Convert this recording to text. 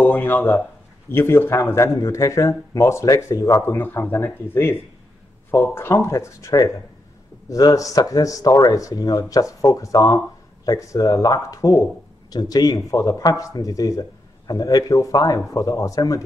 You know, if you have that mutation, most likely you are going to have that disease. For complex trait, the success stories, you know, just focus on like the LRRK2 gene for the Parkinson's disease and APO5 for the Alzheimer's.